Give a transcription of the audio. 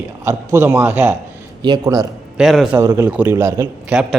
அற்புதமாக இயக்குனர் பேரரசு அவர்கள் கூறியுள்ளார்கள். கேப்டன்.